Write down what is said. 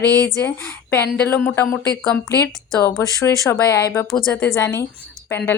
এই যে প্যান্ডেলও মোটামুটি কমপ্লিট, তো অবশ্যই সবাই আইবা পূজাতে জানি প্যান্ডেল।